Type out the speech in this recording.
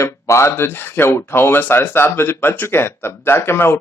बाद जाके उठा हूँ मैं, 7:30 बजे बज चुके हैं तब जाके मैं।